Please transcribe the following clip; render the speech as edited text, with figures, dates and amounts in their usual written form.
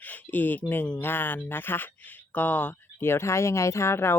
อีกหนึ่งงานนะคะ ก็เดี๋ยวถ้ายังไงถ้าเรา